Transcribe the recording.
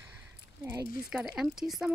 Maggie's got to empty some.